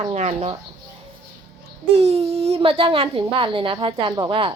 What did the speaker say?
งงานเนาะ ดีมาจ้างงานถึงบ้านเลยนะพระอาจารย์บอกว่า